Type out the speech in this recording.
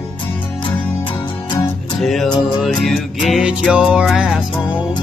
Until you get your ass home.